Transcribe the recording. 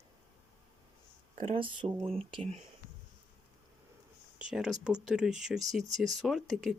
Красуньки. Ще раз повторюю, що всі ці сортики,